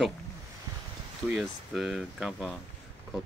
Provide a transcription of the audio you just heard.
Tu jest kawa.